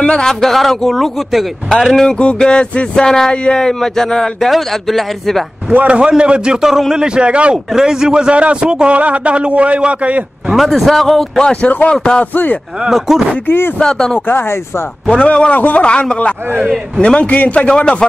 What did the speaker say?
Madxafka qarankuu lugu tegey arninku geesisanayey ma Jenaraal Daa'uud Cabdulla Xirsiba. War ho nabad jirto rungni la sheegaw ra'iisul wasaaraha suuqa hoolaha dhaxligu waa kay. Mad Isaaqow, waa shirqool taasiya, ma kursigiisaa danu kaa haysaa? Warnamada waraan ku farxaan maqla nimankii inta gabadha.